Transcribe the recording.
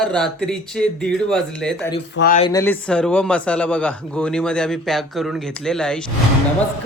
रात्रीचे 1:30 वाजलेत आणि फायनली सर्व मसाला बघा गोणीमध्ये आम्ही पॅक करून घेतलेला आहे. नमस्कार.